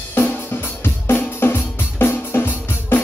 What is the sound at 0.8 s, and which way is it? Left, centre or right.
Drum, left.